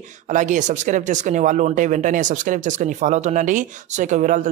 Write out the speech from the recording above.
అలాగే సబ్స్క్రైబ్ చేసుకునే వాళ్ళు ఉంటే వెంటనే సబ్స్క్రైబ్ చేసుకుని ఫాలో అవుతుండండి. సో ఇక వివరాలు.